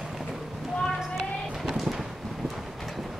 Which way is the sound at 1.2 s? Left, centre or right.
Centre.